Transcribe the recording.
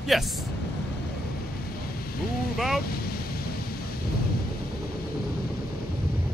Yes. Move out.